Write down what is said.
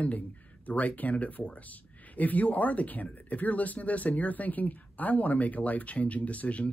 The right candidate for us. If you are the candidate, if you're listening to this and you're thinking, I want to make a life-changing decision.